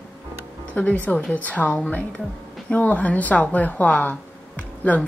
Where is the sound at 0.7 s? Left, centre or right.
Left.